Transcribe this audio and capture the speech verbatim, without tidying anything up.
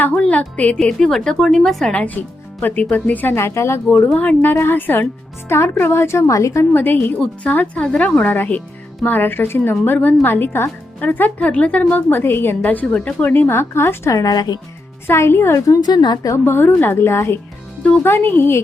चाहूल लागते ते ती वटपौर्णिमा सणाची. पती पत्नीच्या नात्याला गोडवा आणणारा हा सण स्टार प्रवाहाच्या मालिकांमध्येही उत्साहात साजरा होणार आहे. महाराष्ट्राची नंबर वन मालिका अर्थात ठरलं तर मग मध्ये यंदाची वटपौर्णिमा खास ठरणार आहे. सायली अर्जुनचं नातं बहरू लागलं आहे. दोघांनीही.